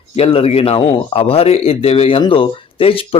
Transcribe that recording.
ಎಲ್ಲರಿಗೆ ನಾವು ಆಭಾರಿ ಇದ್ದೇವೆ ಎಂದು ತೇಜ್.